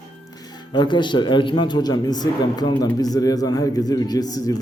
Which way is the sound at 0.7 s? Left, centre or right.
Centre.